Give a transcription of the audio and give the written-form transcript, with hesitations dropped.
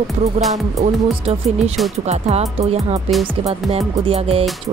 Programme almost finish हो चुका था, तो यहाँ पे उसके बाद मैम को दिया गया एक।